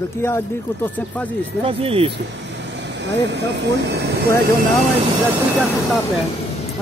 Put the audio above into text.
Que agricultor sempre faz isso, né? Fazia isso. Aí eu fui pro regional, aí disse, tem que amputar a perna.